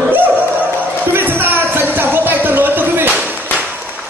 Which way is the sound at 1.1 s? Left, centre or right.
Right.